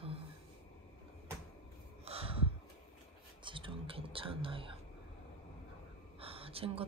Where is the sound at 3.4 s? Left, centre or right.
Centre.